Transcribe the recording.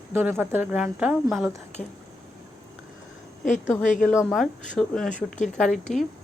ধনেপাতার ঘ্রাণটা ভালো থাকে। এই তো হয়ে গেল আমার শুটকির কারিটি।